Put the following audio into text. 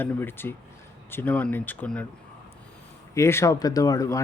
విడిచి చిన్నవాడిని ఎంచుకున్నాడు. ఏశావు పెద్దవాడు.